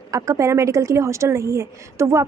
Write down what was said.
आपका पैरामेडिकल के लिए हॉस्टल नहीं है, तो वो।